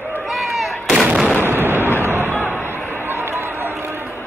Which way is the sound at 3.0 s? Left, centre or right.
Right.